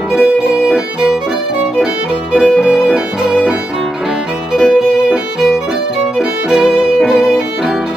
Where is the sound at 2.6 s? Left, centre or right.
Centre.